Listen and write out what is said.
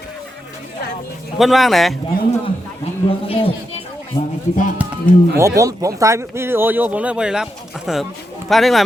เพิ่นว่างไหน เดี๋ยวลูกอ่ะนั่งรวมกันเลย วางไอ้กีตาร์ โอ้ผมถ่ายวิดีโออยู่ผมเลยไม่ได้รับ พาเด็กหน่อย